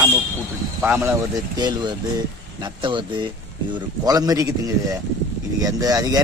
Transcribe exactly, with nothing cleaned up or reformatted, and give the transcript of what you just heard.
பாம்பு கூட்டு பாம்பெல்லாம் வருது, தேள் வருது, நத்தை வருது. இது ஒரு குளம் மாதிரி இருக்குதுங்க. இது இது எந்த அதிகாரி.